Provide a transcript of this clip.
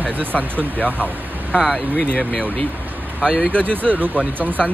还是3寸比较好，哈，因为你也没有力。还有一个就是，如果你装三。